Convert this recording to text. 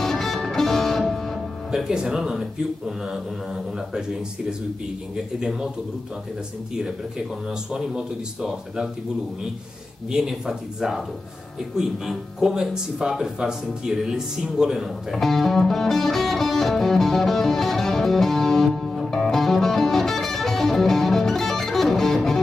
Perché se no non è più un arpeggio in stile sweep picking ed è molto brutto anche da sentire, perché con suoni molto distorti ad alti volumi viene enfatizzato. E quindi come si fa per far sentire le singole note?